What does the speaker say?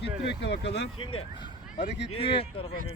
Hareketli bekle bakalım. Şimdi. Hareketli.